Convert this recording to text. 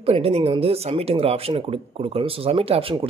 பண்ணிவிட்டு நீங்கள் வந்து சப்மிட்டுங்கிற ஆப்ஷனை கொடுக்கணும். So submit option.